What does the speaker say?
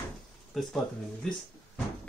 Pe spate, bineînțeles.